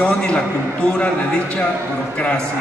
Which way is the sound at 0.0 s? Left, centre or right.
Centre.